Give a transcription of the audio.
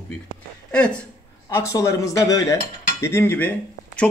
Büyük. Evet, aksolarımız da böyle. Dediğim gibi çok